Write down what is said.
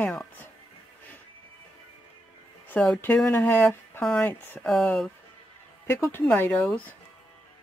Ounce. So 2.5 pints of pickled tomatoes.